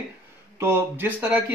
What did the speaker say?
तो जिस तरह की।